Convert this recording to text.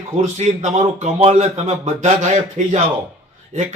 ખુરશી, તમારું કમળ ને તમે બધા ગાયબ થઈ જાઓ. એક.